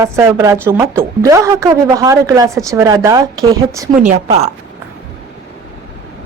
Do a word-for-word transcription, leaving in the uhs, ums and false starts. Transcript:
ಸರಬರಾಜು ಮತ್ತು ಗ್ರಾಹಕ ವ್ಯವಹಾರಗಳ ಸಚಿವರಾದ ಕೆಎಚ್ ಮುನಿಯಪ್ಪ.